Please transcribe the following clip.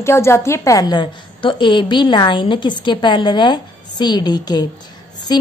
क्या हो जाती है? पैरेलल। तो AB line किसके पैरेलल है? CD के।